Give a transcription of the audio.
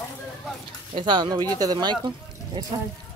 Esa novillita de Michael. Esa.